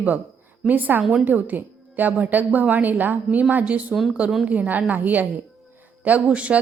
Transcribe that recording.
बघ, मी सांगून ठेवते, त्या भटक भवानीला मी माझी सून करून घेणार नाही आहे. त्या गुस्सात.